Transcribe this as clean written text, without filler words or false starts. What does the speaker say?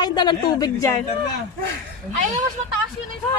Tayong dalang tubig dyan. Ay, mas mataas yun sa